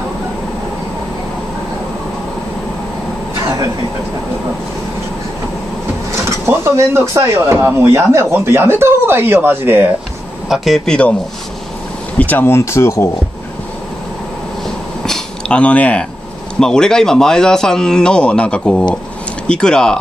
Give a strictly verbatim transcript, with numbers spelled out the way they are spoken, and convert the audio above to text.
ほんとめんどくさいよな。もうやめよ、ほんとやめた方がいいよ、マジで。あ、ケーピーどうも。イチャモン通報。あのね、まあ俺が今前澤さんのなんかこう、いくら